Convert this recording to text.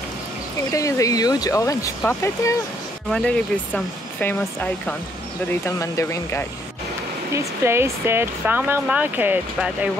I think there is a huge orange puppet there. I wonder if it's some famous icon, the little mandarin guy. This place said farmer market, but I